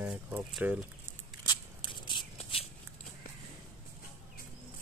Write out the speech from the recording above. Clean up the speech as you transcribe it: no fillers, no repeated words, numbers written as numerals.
Cocktail.